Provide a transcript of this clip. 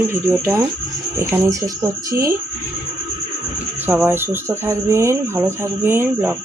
ভিডিওটা এখানেই শেষ করছি। সবাই সুস্থ থাকবেন, ভালো থাকবেন। ব্লগ।